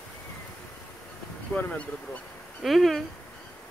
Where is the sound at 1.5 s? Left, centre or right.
Centre.